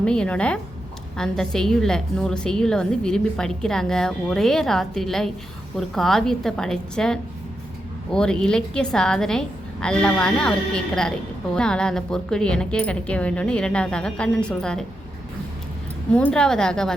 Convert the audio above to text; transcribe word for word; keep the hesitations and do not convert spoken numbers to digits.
என்னோட அந்த செய்யுளை, நூறு செய்யுளை வந்து விரும்பி படிக்கிறாங்க. ஒரே ராத்திரியில் ஒரு காவியத்தை படைத்த ஒரு இலக்கிய சாதனை அல்லவான்னு அவர் கேட்குறாரு. இப்போ அதனால் அந்த பொற்குழி எனக்கே கிடைக்க வேண்டும்னு இரண்டாவதாக கண்ணன் சொல்கிறாரு. மூன்றாவதாக.